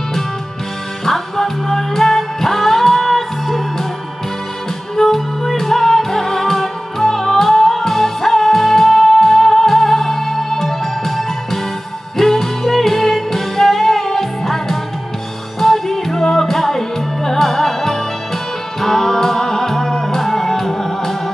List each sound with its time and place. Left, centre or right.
1.0 s music: centre
4.9 s music: centre